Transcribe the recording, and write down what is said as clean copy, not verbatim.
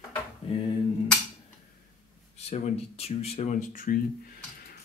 In 72, 73.